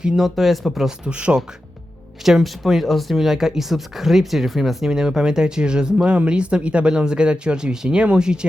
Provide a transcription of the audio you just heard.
No to jest po prostu szok. Chciałbym przypomnieć o zostawieniu lajka i subskrypcji, że film nas nie minęły. Pamiętajcie, że z moją listą i tabelą zgadzać się oczywiście nie musicie.